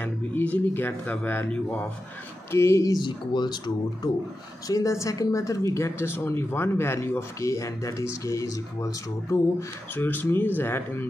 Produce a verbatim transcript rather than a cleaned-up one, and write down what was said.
And we easily get the value of k is equals to two. So in the second method we get just only one value of k, and that is k is equals to two. So it means that in